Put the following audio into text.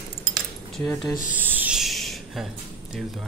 है, तेल तो है।